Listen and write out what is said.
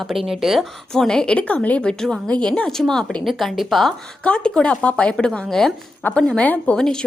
அப்படின்னுட்டு ஃபோனை எடுக்காமலே விட்டுருவாங்க. என்ன ஆச்சுமா அப்படின்னு கண்டிப்பாக கார்த்திக்கோட அப்பா பயப்படுவாங்க. அப்போ நம்ம புவனேஸ்வரி.